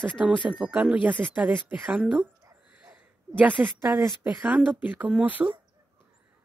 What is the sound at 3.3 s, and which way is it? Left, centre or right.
Speech, centre.